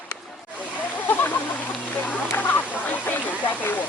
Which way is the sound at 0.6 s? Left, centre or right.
Left.